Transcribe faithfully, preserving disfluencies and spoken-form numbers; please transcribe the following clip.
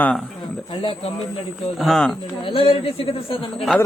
ಅದೇ. ಹಳ್ಳ ಕಮ್ಮಿ ನಡೀತು, ಜಾಸ್ತಿ ನಡೀತು, ಎಲ್ಲ ವೆರೈಟಿ ಸಿಗುತ್ತೆ ಸರ್ ನಮ್ಗೆ. ಆದ್ರೆ.